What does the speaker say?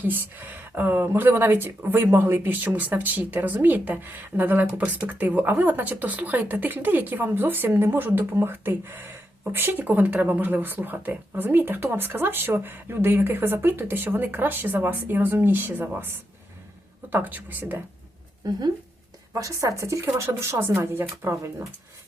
Якісь, можливо, навіть ви могли б їх чомусь навчити, розумієте, на далеку перспективу. А ви от начебто слухаєте тих людей, які вам зовсім не можуть допомогти. Взагалі нікого не треба, можливо, слухати. Розумієте, хто вам сказав, що люди, яких ви запитуєте, що вони кращі за вас і розумніші за вас? Отак чомусь іде. Угу. Ваше серце, тільки ваша душа знає, як правильно.